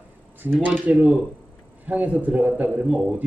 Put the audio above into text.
두 번째로 향해서 들어갔다 그러면 어디?